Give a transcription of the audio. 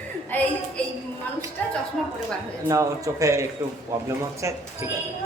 আর এই মানুষটা চশমা পরে বার হয়েছে। না, ওর চোখে একটু প্রবলেম হচ্ছে, ঠিক আছে।